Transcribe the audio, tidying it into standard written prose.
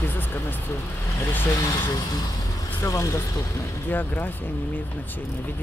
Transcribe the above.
Изысканностью решений в жизни. Все вам доступно. География не имеет значения.